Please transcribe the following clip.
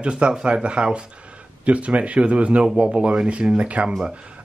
Just outside the house, just to make sure there was no wobble or anything in the camera.